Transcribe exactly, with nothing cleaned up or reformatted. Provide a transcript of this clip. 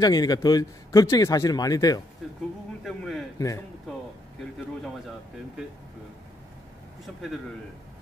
장이니까 더 걱정이 사실은 많이 돼요. 그래서 그 부분 때문에 네. 처음부터 걔를 데려오자마자 배변 그 쿠션 패드를.